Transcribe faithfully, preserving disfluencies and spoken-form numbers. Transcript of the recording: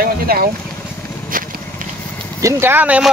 Chứ đâu. Chín cá anh em ơi.